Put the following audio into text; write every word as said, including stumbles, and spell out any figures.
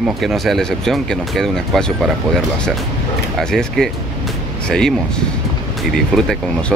Que no sea la excepción, que nos quede un espacio para poderlo hacer. Así es que seguimos y disfrute con nosotros.